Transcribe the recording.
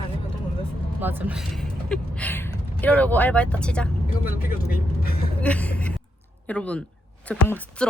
아니면 돈 안 냈어. 맞음. 이러려고 알바했다 치자. 이거면 피겨 두 개. 여러분, 저 방금.